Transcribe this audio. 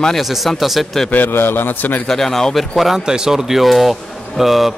Germania 67 per la nazionale italiana over 40, esordio.